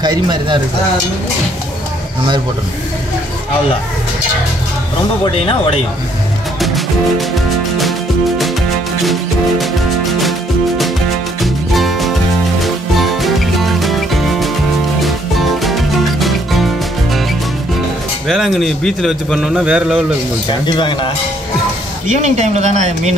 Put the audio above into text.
கறி மாதிரி தான் இருக்குது. இந்த மாதிரி போட்டுடணும். அவ்வளோதான். ரொம்ப போட்டிங்கன்னா உடையும். வேளாங்கண்ணி பீச்சில் வச்சு பண்ணோம்னா வேறு லெவலில் இருக்கும். கண்டிப்பாங்கண்ணா. ஈவினிங் டைமில் தானே மீன்.